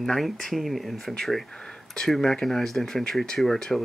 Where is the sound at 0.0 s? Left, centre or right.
Centre.